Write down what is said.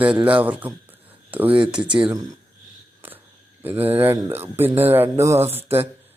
എല്ലാവർക്കും തുക എത്തിച്ചേരും. പിന്നെ 2 മാസത്തെ.